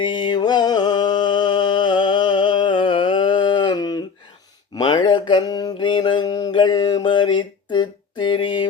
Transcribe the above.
மழகன்றினங்கள் மறித்து.